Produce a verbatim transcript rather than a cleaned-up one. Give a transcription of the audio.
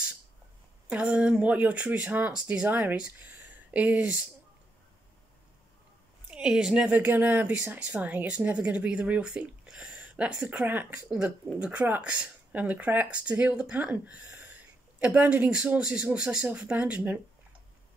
Other than what your truest heart's desire is, is, is never gonna be satisfying. It's never gonna be the real thing. That's the cracks, the, the crux and the cracks to heal the pattern. Abandoning source is also self-abandonment.